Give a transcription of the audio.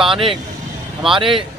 हमारे।